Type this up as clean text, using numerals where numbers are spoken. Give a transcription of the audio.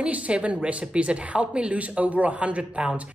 27 recipes that helped me lose over 100 pounds.